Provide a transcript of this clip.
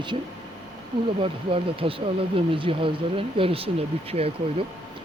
İçin bu laboratuvarda tasarladığımız cihazların yarısını bütçeye koyduk.